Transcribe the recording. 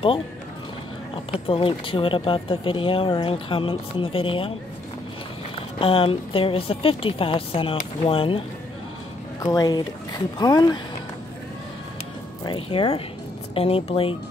I'll put the link to it above the video or in comments in the video. There is a 55 cent off one Glade coupon right here. It's any Glade.